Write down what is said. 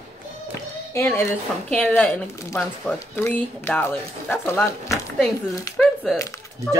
And it is from Canada and it runs for $3. That's a lot. Things is expensive.